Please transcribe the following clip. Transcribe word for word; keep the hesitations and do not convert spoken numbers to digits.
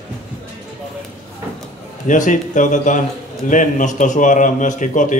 Ja sitten otetaan lennosta suoraan myöskin kotiin.